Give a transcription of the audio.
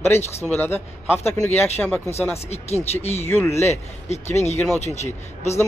Birinchi qismi bo'ladi. Hafta kuniga yakshanba kun sanasi 2 iyul 2023 yil. Bizni.